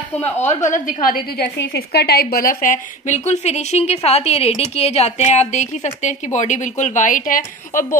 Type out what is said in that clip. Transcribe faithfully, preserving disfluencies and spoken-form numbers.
आपको मैं और बल्ब दिखा देती हूँ, जैसे इस इसका टाइप बल्ब है, बिल्कुल फिनिशिंग के साथ ये रेडी किए जाते हैं। आप देख ही सकते हैं कि बॉडी बिल्कुल वाइट है और।